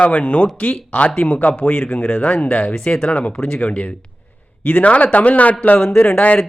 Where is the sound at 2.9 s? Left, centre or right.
Centre.